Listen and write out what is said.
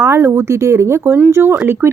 பால் ஊற்றிட்டே இருங்க. கொஞ்சம் லிக்விட்.